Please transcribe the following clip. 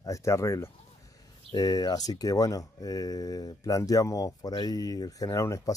A este arreglo. Así que bueno, planteamos por ahí generar un espacio.